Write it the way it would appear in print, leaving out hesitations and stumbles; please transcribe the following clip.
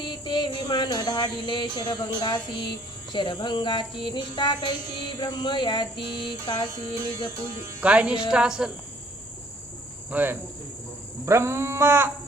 ते विमान धाडिले शरभंगासी. शरभंगाची निष्ठा कैसी ब्रह्मयादी कासी निज काय निष्ठा असल? होय, ब्रह्मा.